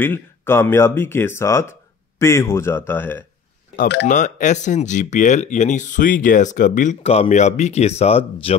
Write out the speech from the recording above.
Bill कामयाबी के साथ पे हो जाता है। अपना SNGPL यानी सुई गैस का बिल कामयाबी के साथ जमा।